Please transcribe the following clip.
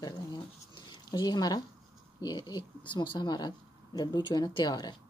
कर देंगे। और ये हमारा ये एक समोसा हमारा लड्डू जो है ना तैयार है।